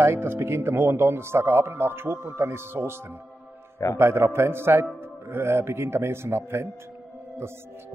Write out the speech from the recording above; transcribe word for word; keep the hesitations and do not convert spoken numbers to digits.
Das beginnt am Hohen Donnerstagabend, macht Schwupp und dann ist es Ostern. Ja. Und bei der Adventszeit äh, beginnt am ersten Advent. Das